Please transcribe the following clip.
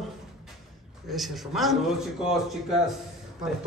Ese es Román. Saludos, chicos, chicas. Para